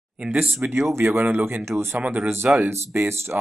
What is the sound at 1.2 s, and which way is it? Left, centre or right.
Speech, right.